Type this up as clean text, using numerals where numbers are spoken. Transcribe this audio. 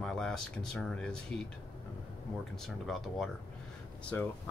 My last concern is heat. I'm more concerned about the water. So